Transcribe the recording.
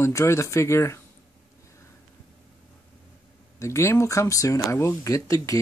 Enjoy the figure. The game will come soon. I will get the game.